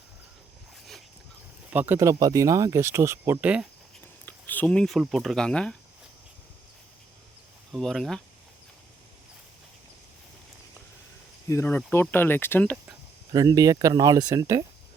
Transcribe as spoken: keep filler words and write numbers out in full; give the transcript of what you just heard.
பக்கத்தில் பார்த்தீங்கன்னா guest house போட்டு ஸ்விம்மிங் பூல் போட்டிருக்காங்க பாருங்க. இதனோட டோட்டல் எக்ஸ்டென்ட் ரெண்டு ஏக்கர் நாலு சென்ட்டு.